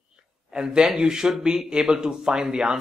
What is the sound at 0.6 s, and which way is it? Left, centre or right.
Speech, centre.